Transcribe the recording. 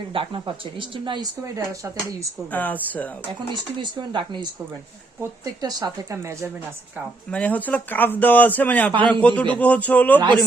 ডাকনা পাচ্ছেন, স্টিম না ইউজ করবেন, এটার সাথে এটা ইউজ করবেন। এখন স্টিম ইউজ করবেন, ডাকনা ইউজ করবেন। প্রত্যেকটার সাথে একটা মেজারমেন্ট আছে, কাপ। মানে হচ্ছে কাপ দেওয়া আছে, মানে আপনার পানি কতটুকু হচ্ছে হলো। রাইস।